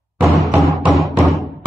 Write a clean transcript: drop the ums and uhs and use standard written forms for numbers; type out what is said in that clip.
(no speech)